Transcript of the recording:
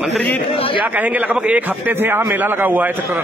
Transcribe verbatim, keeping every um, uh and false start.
मंत्री जी, क्या कहेंगे, लगभग एक हफ्ते से यहाँ मेला लगा हुआ है सेक्टर।